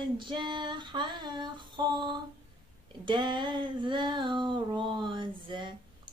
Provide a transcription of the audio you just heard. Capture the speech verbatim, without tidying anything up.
Ja, Ha, Kha, Da, Za, Ra, Za.